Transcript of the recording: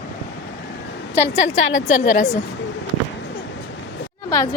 चल चल, चालत चल जरासं बाजू.